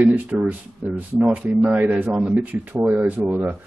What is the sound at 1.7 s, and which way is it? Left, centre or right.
Speech, right.